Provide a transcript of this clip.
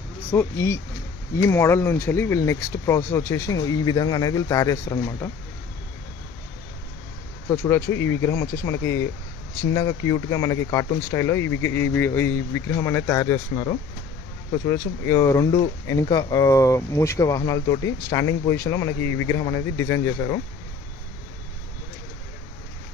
So ఈ model నుంచి వెళ్ళి వీళ్ళు నెక్స్ట్ ప్రాసెస్ వచ్చేసి ఈ విధంగా అనేది వీళ్ళు తయారు చేస్తారనమాట. సో చూడొచ్చు, ఈ విగ్రహం వచ్చేసి మనకి చిన్నగా క్యూట్గా మనకి కార్టూన్ స్టైల్లో ఈ విగ్రహం అనేది తయారు చేస్తున్నారు. సో చూడొచ్చు, రెండు వెనుక మూషిక వాహనాలతోటి స్టాండింగ్ పొజిషన్లో మనకి ఈ విగ్రహం అనేది డిజైన్ చేశారు.